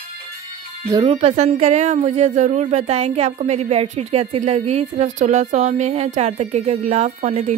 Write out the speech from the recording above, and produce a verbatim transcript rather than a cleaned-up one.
ज़रूर पसंद करें और मुझे ज़रूर बताएं कि आपको मेरी बेडशीट कैसी लगी। सिर्फ सोलह सौ में है, चार तकिए के गिलाफ, पौने तीन।